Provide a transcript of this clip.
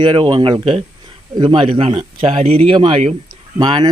രോഗങ്ങൾക്ക് ഇത് മരുന്നാണ്. ശാരീരികമായും.